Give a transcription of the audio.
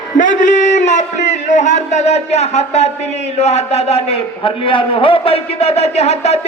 मेजली मापली, लोहार दादाच्या हातात दिली, लोहार दादाने भरली आणि हो बैकी दादाच्या हातात.